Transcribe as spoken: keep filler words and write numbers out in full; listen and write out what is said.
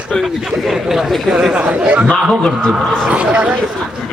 বাপও করতে পারে।